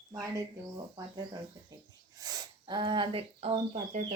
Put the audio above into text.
ಮಾಡಿದ್ದು ಪಾತ್ರೆ ತೊಳ್ಕೊತೈತಿ. ಅದಕ್ಕೆ ಅವನ ಪಾತ್ರೆ.